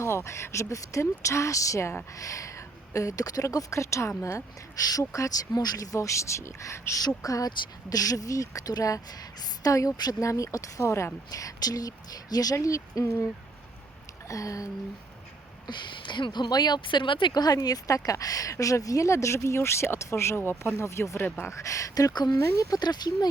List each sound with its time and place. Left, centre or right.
0.0 s speech: left
7.2 s speech: left
11.3 s speech: left
12.5 s speech: left
14.3 s speech: left
15.6 s speech: left
17.3 s speech: left
20.7 s speech: left
21.2 s speech: left
21.5 s speech: left